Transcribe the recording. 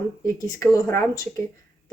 Якісь кілограмчики.